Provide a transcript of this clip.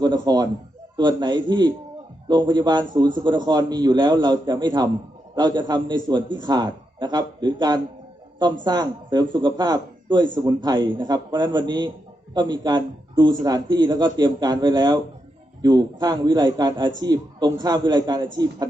กลนคร ส่วนไหนที่ โรงพยาบาลศูนย์สกลนครมีอยู่แล้วเราจะไม่ทำเราจะทำในส่วนที่ขาดนะครับ หรือการ ซ่อมสร้างเสริมสุขภาพด้วยสมุนไพรนะครับ เพราะฉะนั้นวันนี้ก็มีการดูสถานที่แล้วก็เตรียมการไว้แล้ว อยู่ข้างวิไลการอาชีพ ตรงข้ามวิไลการอาชีพ